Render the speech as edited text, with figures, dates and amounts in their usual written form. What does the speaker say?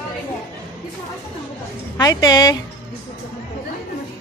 Hi, te.